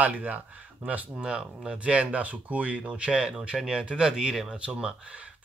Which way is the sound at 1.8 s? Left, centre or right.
Right.